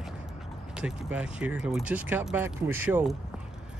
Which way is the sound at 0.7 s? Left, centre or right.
Centre.